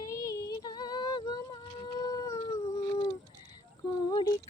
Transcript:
ஈடாகுமோ? கோடி.